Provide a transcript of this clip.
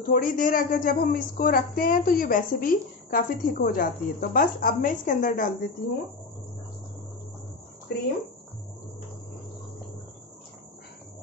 थोड़ी देर अगर जब हम इसको रखते हैं तो ये वैसे भी काफ़ी थिक हो जाती है। तो बस अब मैं इसके अंदर डाल देती हूँ क्रीम।